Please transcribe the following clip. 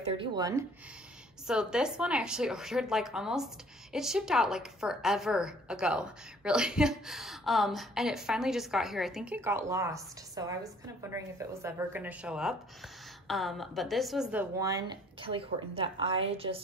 31. So this one I actually ordered like almost, it shipped out like forever ago, really. And it finally just got here. I think it got lost. So I was kind of wondering if it was ever gonna show up. But this was the one Kelly Horton that I just